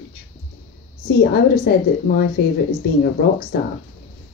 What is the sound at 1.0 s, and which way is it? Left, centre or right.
A woman's voice, left.